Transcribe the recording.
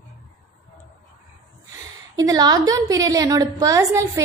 இந்த லாக்டவுன் பீரியடில் என்னோட பர்சனல்